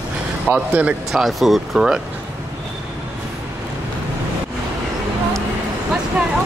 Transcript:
Authentic Thai food, correct? What kind of